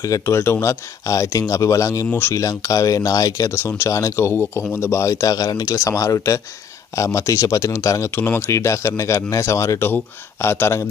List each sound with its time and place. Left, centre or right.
0.0 s speech: left
2.0 s speech: left
2.3 s speech: left
3.5 s speech: left
8.1 s speech: left
8.5 s speech: left